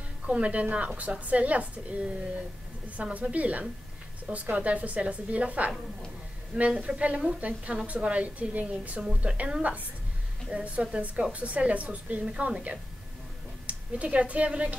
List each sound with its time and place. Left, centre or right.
0.3 s a woman's voice: right
9.0 s a woman's voice: centre
9.4 s a woman's voice: right